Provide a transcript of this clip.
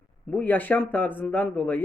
Bu yaşam tarzından dolayı.